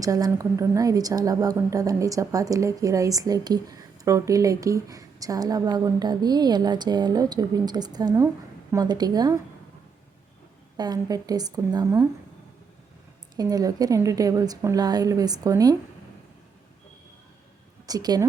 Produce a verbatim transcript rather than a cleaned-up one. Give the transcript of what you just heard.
చూపించాలనుకుంటున్నా. ఇది చాలా బాగుంటుందండి. చపాతీలకి, రైస్లోకి, రోటీలకి చాలా బాగుంటుంది. ఎలా చేయాలో చూపించేస్తాను. మొదటిగా ప్యాన్ పెట్టేసుకుందాము. ఇందులోకి రెండు టేబుల్ స్పూన్ల ఆయిల్ వేసుకొని చికెన్.